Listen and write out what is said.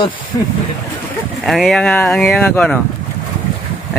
Ang iya nga ko ano.